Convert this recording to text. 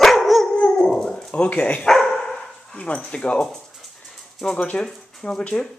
Okay. He wants to go. You want to go too? You want to go too?